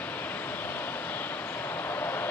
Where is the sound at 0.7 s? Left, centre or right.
Left.